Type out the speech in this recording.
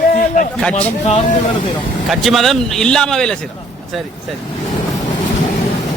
கட்சி மதம் சார்ந்து வேலை செய்யறோம். கட்சி மதம் இல்லாம வேலை செய்யறோம். சரி சரி.